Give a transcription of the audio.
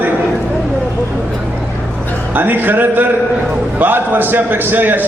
आणि खरं तर 5 वर्षापेक्षा या.